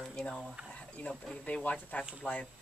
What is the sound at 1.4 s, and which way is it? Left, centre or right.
Speech, left.